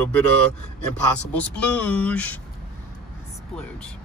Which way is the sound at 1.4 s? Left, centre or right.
Centre.